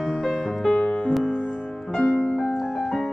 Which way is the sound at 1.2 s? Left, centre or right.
Left.